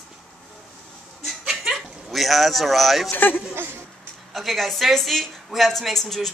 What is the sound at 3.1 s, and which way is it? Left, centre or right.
Speech, left.